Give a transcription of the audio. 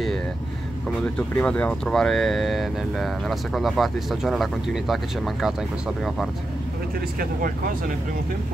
E, come ho detto prima, dobbiamo trovare nella seconda parte di stagione la continuità che ci è mancata in questa prima parte. Avete rischiato qualcosa nel primo tempo?